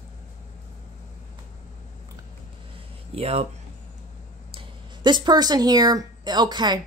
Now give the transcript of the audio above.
Yep. This person here, okay.